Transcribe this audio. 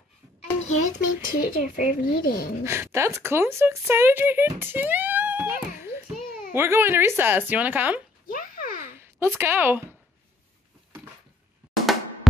I'm here with my tutor for reading. That's cool. I'm so excited you're here too. Yeah, me too. We're going to recess. You want to come? Yeah. Let's go.